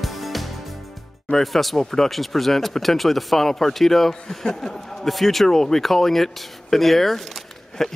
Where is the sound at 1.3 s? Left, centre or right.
Centre.